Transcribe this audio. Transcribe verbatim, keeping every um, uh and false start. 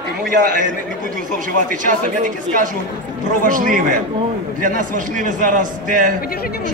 Тому я не буду зловживати часом, я тільки скажу про важливе. Для нас важливе зараз те,